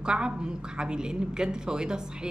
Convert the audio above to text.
مكعب مكعبين، لأن بجد فوائدها الصحية.